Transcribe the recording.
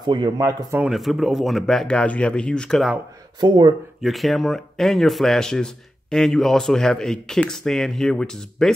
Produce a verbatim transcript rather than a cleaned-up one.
For your microphone, and flip it over on the back, guys, you have a huge cutout for your camera and your flashes. And you also have a kickstand here, which is basically